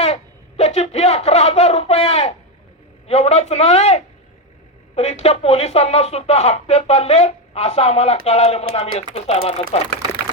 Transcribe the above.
त्याची फी 11,000 रुपये आहे. एवढंच नाही तर इथल्या पोलिसांना सुद्धा हप्ते चालले असं आम्हाला कळालं, म्हणून आम्ही SP साहेबांना सांगतो.